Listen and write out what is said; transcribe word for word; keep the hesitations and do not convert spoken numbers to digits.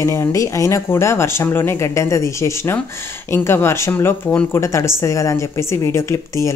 అండి. అయినా కూడా వర్షంలోనే గడ్డి అంతా తీసేసినాం. ఇంకా వర్షంలో ఫోన్ కూడా తడుస్తుంది కదా అని చెప్పేసి వీడియో క్లిప్ తీయలేదు.